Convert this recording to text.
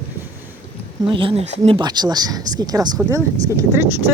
Ну, я не бачила ще, скільки раз ходили, скільки, три, чотири.